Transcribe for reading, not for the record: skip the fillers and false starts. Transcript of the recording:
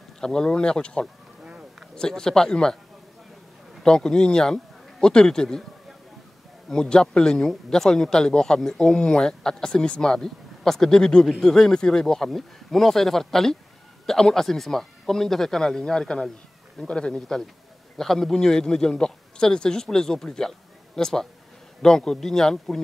Xam nga loolu neexul ci xol, c'est pas humain. Donc ñuy ñaan autorité bi mu jàppale ñu, defal ñu tali boo xam ne au moins ak assainissement bi, parce que débit d'eau bi rëy na fii rëy boo xam ni mënoo fay defar tali te amul assainissement, comme ni ñu defee canal yi, ñaari canal yi ni ñu ko defee nii ci tali bi, nga xam ne bu ñëwee dina jël ndox. C'est juste pour les eaux pluviales, n'est-ce pas? Donc di ñaan pour.